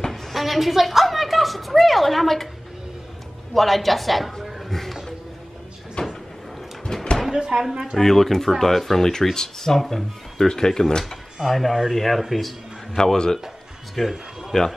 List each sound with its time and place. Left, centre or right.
0.1 s a sound: centre
3.5 s a woman's voice: centre
6.0 s cupboard open or close: left
6.9 s a sound: centre
7.3 s speech: centre
8.0 s speech: centre
11.4 s speech: centre
12.9 s speech: centre
14.0 s speech: centre